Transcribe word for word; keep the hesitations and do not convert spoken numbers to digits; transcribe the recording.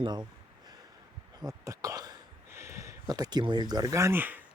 От тако. Отакі мої горгани.